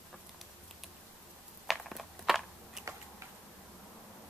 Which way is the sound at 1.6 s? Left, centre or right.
Centre.